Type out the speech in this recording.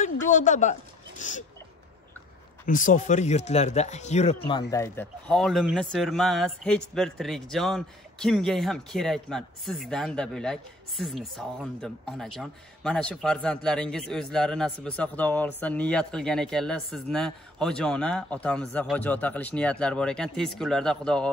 Duodaman. Musofir yurtlarda yuribman deydi. Holimni so'rmas hech bir tirik jon, kimga ham kerakman sizdan da bo'lak, sizni sog'indim onajon. Mana shu farzandlaringiz o'zlari nasib bo'lsa, Xudo xohlasa niyat qilgan ekanlar, sizni hojona otamizni hoji ota qilish niyatlari bor ekan. Tez kunlarda Xudo.